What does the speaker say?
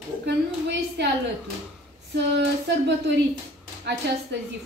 Că nu vă este alături să sărbătoriți această zi.